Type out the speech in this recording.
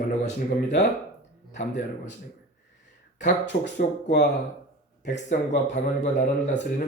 말라고 하시는 겁니다. 담대하라고 하시는 거예요. 각 족속과 백성과 방언과 나라를 다스리는.